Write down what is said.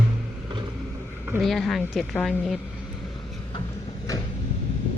ระยะทาง 700 เมตร